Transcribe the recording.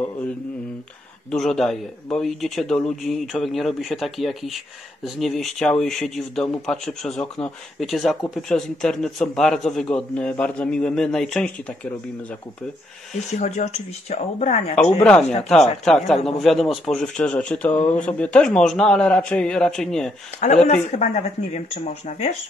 dużo daje, bo idziecie do ludzi i człowiek nie robi się taki jakiś zniewieściały, siedzi w domu, patrzy przez okno. Wiecie, zakupy przez internet są bardzo wygodne, bardzo miłe. My najczęściej takie robimy zakupy. Jeśli chodzi oczywiście o ubrania. A ubrania, tak, rzeczy, tak, no bo wiadomo, spożywcze rzeczy to sobie też można, ale raczej nie. Ale u nas chyba nawet nie wiem, czy można, wiesz?